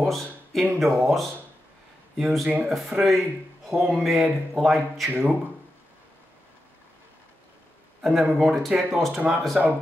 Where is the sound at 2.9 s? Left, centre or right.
Centre.